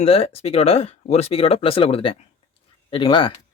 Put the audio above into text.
இந்த ஸ்பீக்கரோட ஒரு ஸ்பீக்கரோட ப்ளஸில் கொடுத்துட்டேன். ரைட்டுங்களா?